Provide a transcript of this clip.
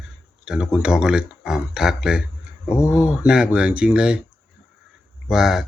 เจ้านกขุนทองก็เลยทักเลย โอ้น่าเบื่อจริงเลย ว่า